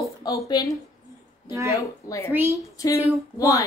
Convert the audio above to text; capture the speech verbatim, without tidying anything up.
Open the All right. goat lair. Three, two, one.